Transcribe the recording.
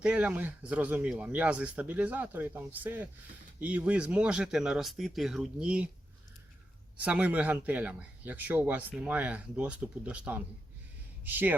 Гантелями, зрозуміло, м'язи стабілізатори, там все. І ви зможете наростити грудні самими гантелями, якщо у вас немає доступу до штанги. Ще